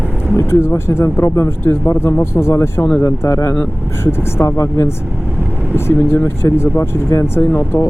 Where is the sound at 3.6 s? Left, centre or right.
Left.